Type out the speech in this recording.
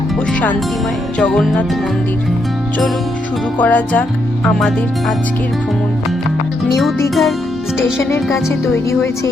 ও শান্তিময় জগন্নাথ মন্দির। চলুন শুরু করা যাক আমাদের আজকের ভ্রমণ। নিউ দীঘার স্টেশনের কাছে তৈরি হয়েছে।